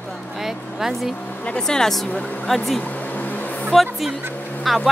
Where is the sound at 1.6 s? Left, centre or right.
Centre.